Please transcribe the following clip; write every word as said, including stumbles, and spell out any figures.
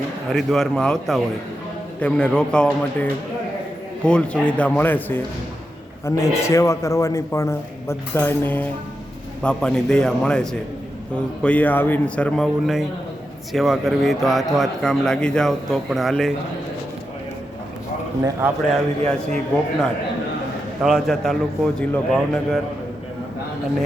હરિદ્વારમાં આવતા હોય તેમને રોકાવા માટે ફૂલ સુવિધા મળે છે અને સેવા કરવાની પણ બધાને બાપાની દયા મળે છે. તો કોઈએ આવીને શરમાવવું નહીં, સેવા કરવી તો હાથો હાથ કામ લાગી જાઓ તો પણ હાલે. અને આપણે આવી રહ્યા છીએ ગોપનાથ, તળાજા તાલુકો, જિલ્લો ભાવનગર. અને.